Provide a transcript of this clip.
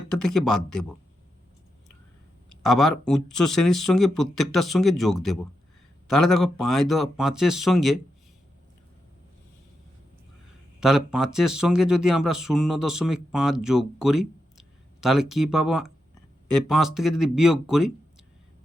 থেকে বাদ দেব, আবার উচ্চ শ্রেণীর সঙ্গে প্রত্যেকটার সঙ্গে যোগ দেব। তাহলে দেখো পাঁচের সঙ্গে, তাহলে পাঁচের সঙ্গে যদি আমরা 0.5 যোগ করি তাহলে কী পাবো? এ 5 থেকে যদি বিয়োগ করি।